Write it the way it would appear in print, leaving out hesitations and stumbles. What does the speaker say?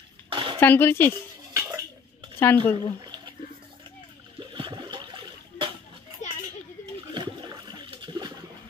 চান করেছিস? চান করবো।